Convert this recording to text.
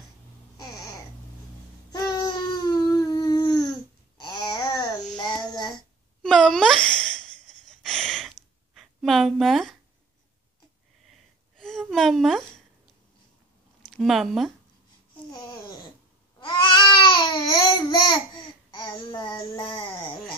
Mama. Mama. Mama. Mama.